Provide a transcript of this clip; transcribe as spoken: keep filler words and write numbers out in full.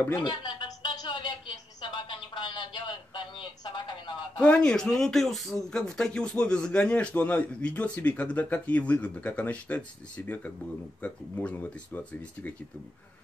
Понятно, это всегда человек, если собака неправильно делает, то не собака виновата. Конечно, ну ты ее как бы в такие условия загоняешь, что она ведет себе, когда, как ей выгодно, как она считает себе, как бы, ну, как можно в этой ситуации вести какие-то.